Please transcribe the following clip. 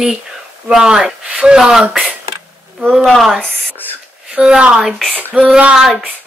Rod. Vlogs. Vlogs. Vlogs. Vlogs.